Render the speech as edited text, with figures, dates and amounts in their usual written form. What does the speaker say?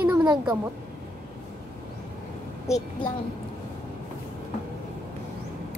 Inom ng gamot. Wait lang.